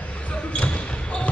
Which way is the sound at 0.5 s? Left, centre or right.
Left.